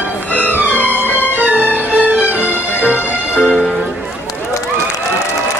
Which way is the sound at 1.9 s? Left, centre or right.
Right.